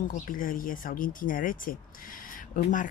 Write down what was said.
Copilărie sau din tinerețe.